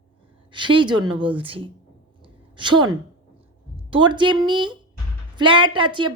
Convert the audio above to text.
সেই জন্য বলছি। শোন, তোর যেমনি ফ্ল্যাট আছে।